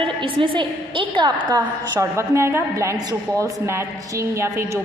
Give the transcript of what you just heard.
इसमें से एक आपका शॉर्ट वर्क में आएगा, blanks, true false, matching या फिर जो।